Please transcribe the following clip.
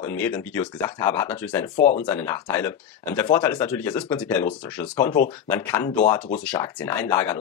In mehreren Videos gesagt habe, hat natürlich seine Vor- und seine Nachteile. Der Vorteil ist natürlich, es ist prinzipiell ein russisches Konto. Man kann dort russische Aktien einlagern.